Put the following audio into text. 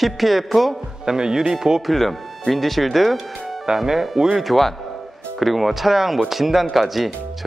PPF, 그다음에 유리 보호 필름, 윈드실드, 그다음에 오일 교환, 그리고 뭐 차량 뭐 진단까지.